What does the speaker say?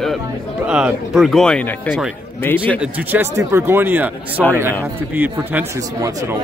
Bourgogne, I think. Sorry, maybe? Duchesse de Bourgogne. Sorry, I have to be pretentious once in a